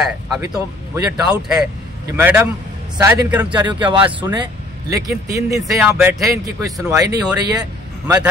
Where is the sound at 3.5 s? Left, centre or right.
Right.